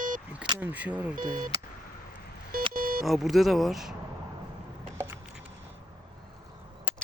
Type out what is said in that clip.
İki tane bir şey var orada ya. Aa, burada da var.